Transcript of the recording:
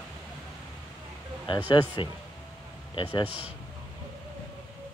よしよし。よしよし。